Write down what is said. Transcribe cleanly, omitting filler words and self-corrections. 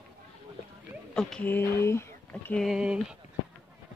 Okay.